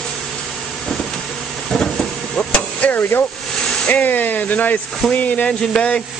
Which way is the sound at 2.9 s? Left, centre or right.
Left.